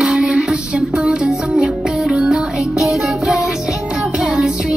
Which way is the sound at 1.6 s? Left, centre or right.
Centre.